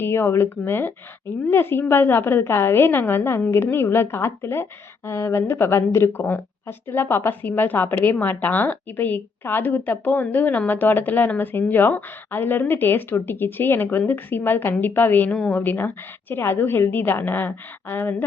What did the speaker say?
அவளுக்குமே. இந்த சீம்பால் சாப்பிட்றதுக்காகவே நாங்கள் வந்து அங்கேருந்து இவ்வளோ காற்றுல வந்து இப்போ வந்திருக்கோம். ஃபஸ்ட்டுலாம் பாப்பா சீம்பால் சாப்பிடவே மாட்டான். இப்போ காது குத்தப்போ வந்து நம்ம தோட்டத்தில் நம்ம செஞ்சோம், அதுலேருந்து டேஸ்ட் ஒட்டிக்கிச்சு. எனக்கு வந்து சீம்பால் கண்டிப்பாக வேணும் அப்படின்னா, சரி அதுவும் ஹெல்தி தானே, அதை வந்து.